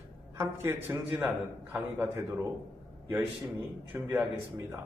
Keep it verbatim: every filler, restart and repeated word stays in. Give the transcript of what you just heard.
함께 증진하는 강의가 되도록 열심히 준비하겠습니다.